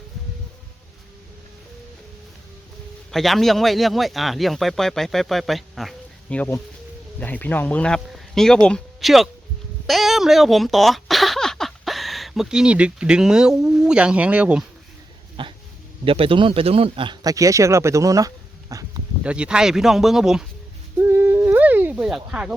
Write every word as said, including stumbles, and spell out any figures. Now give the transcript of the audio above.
พยายามเลี้ยงไว้เลี้ยงไว้อ่าเลี้ยงไปไปไปไปไปไปอ่ะนี่ครับผม เดี๋ยวให้พี่น้องมึงนะครับ นี่ครับผม เชือก เต็มเลยครับผมต่อ เมื่อกี้นี่ดึงดึงมืออู้ยางแหงเลยครับผม อ่ะเดี๋ยวไปตรงนู้นไปตรงนู้นอ่ะถ้าเคลียร์เชือกเราไปตรงนู้นเนาะอ่ะเดี๋ยวจีไทยให้พี่น้องเบิ้งครับผม เฮ้ยไม่อยากพลาดครับ